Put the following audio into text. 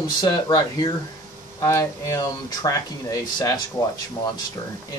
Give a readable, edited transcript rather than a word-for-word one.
Set right here, I am tracking a Sasquatch monster.